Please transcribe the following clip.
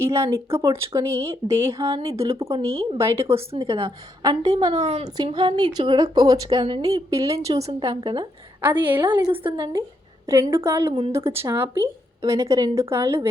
ఇలా నిక్కపొడుచుకొని దేహాన్ని దులుపుకొని బయటకు వస్తుంది కదా. అంటే మనం సింహాన్ని చూడకపోవచ్చు కానండి, పిల్లిని చూసుంటాం కదా. అది ఎలా లెగుస్తుందండి? రెండు కాళ్ళు ముందుకు చాపి వెనక రెండు కాళ్ళు.